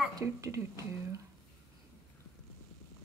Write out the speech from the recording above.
Do, do, do, do.